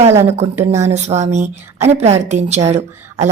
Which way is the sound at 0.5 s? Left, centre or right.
Centre.